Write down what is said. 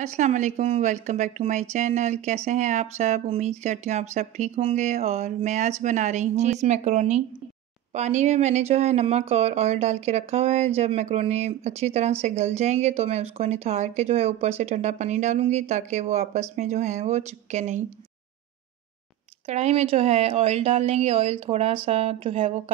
अस्सलाम वालेकुम, welcome back to my channel. कैसे हैं आप सब? उम्मीद करती हूँ आप सब ठीक होंगे। और मैं आज बना रही हूँ चीज़ मैकरोनी। पानी में मैंने जो है नमक और ऑयल डाल के रखा हुआ है। जब मैकरोनी अच्छी तरह से गल जाएंगे तो मैं उसको निथार के जो है ऊपर से ठंडा पानी डालूंगी ताकि वो आपस में जो है वो चिपके नहीं। कढ़ाई में जो है ऑयल डाल लेंगे। ऑयल थोड़ा सा जो है वो।